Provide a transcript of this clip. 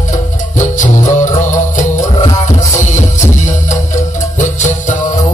Bojo loro kurang siji, bojo telu.